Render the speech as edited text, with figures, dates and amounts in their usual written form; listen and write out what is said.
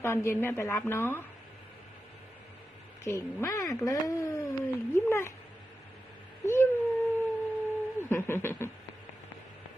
ตอนเย็นแม่ไปรับเนาะ เก่งมากเลย ยิ้มหน่อย ยิ้ม